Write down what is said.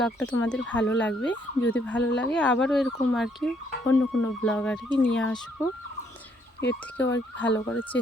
ব্লগটা তোমাদের ভালো লাগবে। যদি ভালো লাগে আবারও এরকম আর কি অন্য কোনো ব্লগ আর কি নিয়ে আসবো, এর থেকেও আর কি ভালো করার চেষ্টা।